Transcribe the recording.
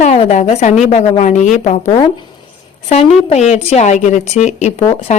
முதலாவதாக சனி பகவானையே பார்ப்போம். சனி பயிற்சி ஆகிருச்சு. இப்போ.